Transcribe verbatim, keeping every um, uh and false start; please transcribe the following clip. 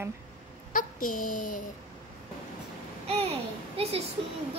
Okay. Hey, this is.